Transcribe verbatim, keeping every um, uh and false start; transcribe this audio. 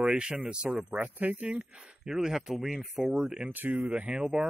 Is sort of breathtaking. You really have to lean forward into the handlebar.